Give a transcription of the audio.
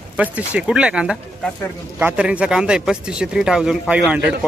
3500. कुठला आहे कांदा? कातरणीचा कांदा आहे. 3500, 3500.